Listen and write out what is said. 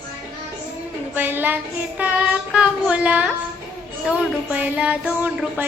रुपयाला घेता का बोला, 2 रुपयाला, 2 रुपये.